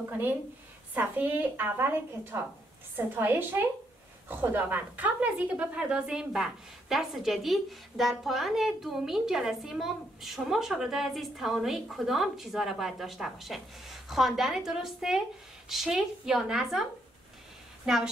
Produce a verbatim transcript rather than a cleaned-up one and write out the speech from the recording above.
کنین صفحه اول کتاب ستایش خداوند. قبل از اینکه بپردازیم به درس جدید، در پایان دومین جلسه ما شما شاگردای عزیز توانایی کدام چیزها را باید داشته باشین؟ خواندن درست شعر یا نظم.